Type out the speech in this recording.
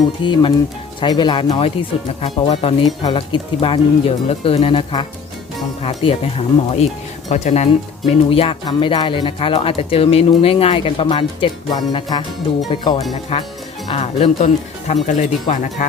ที่มันใช้เวลาน้อยที่สุดนะคะ เพราะว่าตอนนี้ภารกิจที่บ้านยุ่งเหยิงเหลือเกินนะคะ ต้องพาเตี่ยไปหาหมออีก เพราะฉะนั้นเมนูยากทำไม่ได้เลยนะคะ เราอาจจะเจอเมนูง่าย ๆ กันประมาณ 7 วันนะคะ ดูไปก่อนนะคะ เริ่มต้นทำกันเลยดีกว่านะคะ